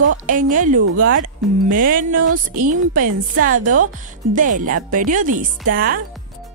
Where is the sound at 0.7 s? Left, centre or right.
Right.